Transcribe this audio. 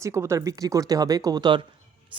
কবুতর বিক্রি করতে হবে, কবুতর।